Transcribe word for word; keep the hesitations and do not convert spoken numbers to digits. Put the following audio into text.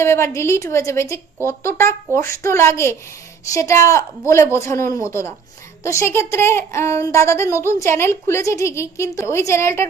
বা ডিলিট হয়ে যাবে, যে কতটা কষ্ট লাগে সেটা বলে বোঝানোর মতো না। তো সেক্ষেত্রে দাদাদের নতুন চ্যানেল খুলেছে ঠিকই, কিন্তু ওই চ্যানেলটার।